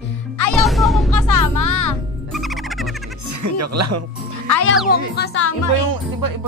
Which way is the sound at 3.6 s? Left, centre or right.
Right.